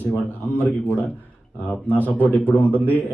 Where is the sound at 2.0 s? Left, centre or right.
Left.